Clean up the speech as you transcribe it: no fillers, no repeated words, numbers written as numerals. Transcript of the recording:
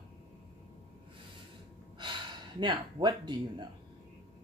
Now, what do you know?